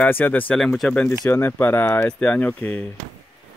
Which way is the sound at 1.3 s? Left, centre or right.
Left.